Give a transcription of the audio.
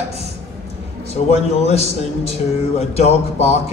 So when you're listening to a dog barking,